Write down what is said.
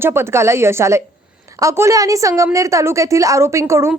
पथकाला यश आलंय. अकोले आणि संगमनेर तालुक्यातील आरोपींकडून.